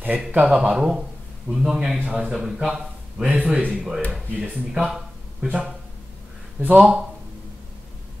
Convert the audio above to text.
대가가 바로 운동량이 작아지다 보니까 왜소해진 거예요. 이해됐습니까? 그렇죠? 그래서.